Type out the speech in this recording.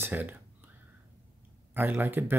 Head. I like it better.